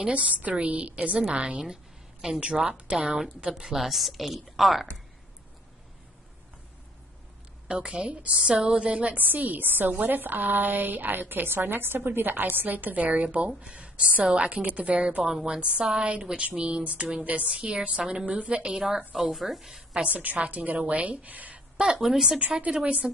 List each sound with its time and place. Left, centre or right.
0.0 s a woman's voice: right
3.7 s speech: centre
7.6 s a woman's voice: right
9.1 s a woman's voice: right
13.5 s a woman's voice: right
17.2 s a woman's voice: right
18.8 s a woman's voice: centre
19.3 s speech: centre
19.9 s a woman's voice: right
21.7 s a woman's voice: right
22.0 s a woman's voice: centre
22.7 s a woman's voice: right